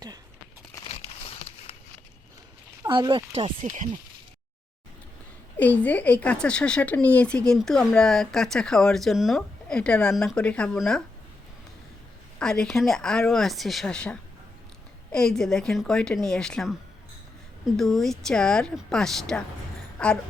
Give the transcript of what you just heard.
আরও একটা আছে এখানে। এই যে এই কাঁচা শসাটা নিয়েছি কিন্তু আমরা কাঁচা খাওয়ার জন্য, এটা রান্না করে খাবো না। আর এখানে আরও আছে শসা। এই যে দেখেন কয়টা নিয়ে আসলাম, 2, 4, 5টা। আর